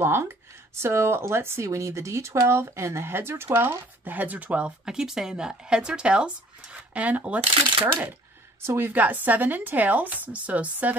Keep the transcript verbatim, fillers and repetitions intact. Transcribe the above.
Long. So let's see, we need the D twelve and the heads are twelve. The heads are twelve. I keep saying that. Heads or tails. And let's get started. So we've got seven in tails. So seven.